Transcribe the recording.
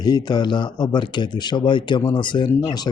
তাআলা ওয়া বারাকাতুহু। সবাই কেমন আছেন? আশা